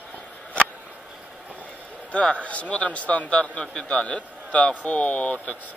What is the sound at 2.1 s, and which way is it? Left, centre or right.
A man's voice, left.